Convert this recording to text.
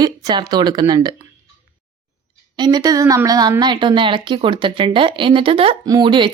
ചേർത്ത് കൊടുക്കുന്നുണ്ട്. എന്നിട്ടിത് നമ്മൾ നന്നായിട്ടൊന്ന് ഇളക്കി കൊടുത്തിട്ടുണ്ട്. എന്നിട്ടിത് മൂടി.